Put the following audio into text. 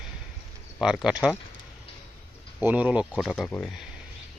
পার কাঠা 15 লক্ষ টাকা করে।